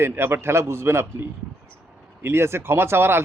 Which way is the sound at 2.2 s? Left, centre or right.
Right.